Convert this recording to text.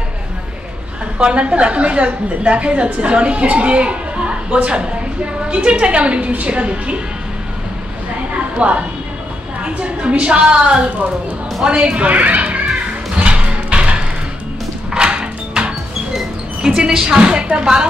আর কর্নারটা দেখাই যাচ্ছে যে অনেক কিছু দিয়ে গোছানো। কিচেনটা কেমন একটু সেটা দেখি। ওয়াও, কিচেন তো বিশাল বড়, অনেক বড়। কিচেনের সাথে একটা বারান্দা।